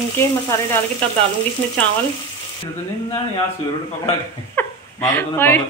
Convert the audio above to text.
इनके मसाले डाल के तब डालूंगी इसमें चावल। तो नहीं ना यार, सुबह पकड़ा।